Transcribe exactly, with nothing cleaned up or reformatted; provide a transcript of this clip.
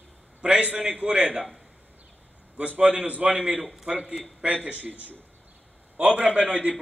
Predstojniku ureda, gospodinu Zvonimiru Frki Petešiću, obrambenoj